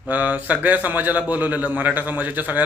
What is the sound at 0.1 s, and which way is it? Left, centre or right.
Speech, right.